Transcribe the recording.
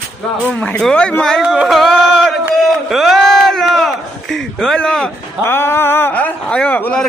Oh my God. Oh, lo. Oh, lo. Ayo.